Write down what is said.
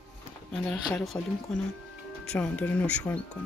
من دارم خر خالی می‌کنم، جان داره نشخوار می‌کنه.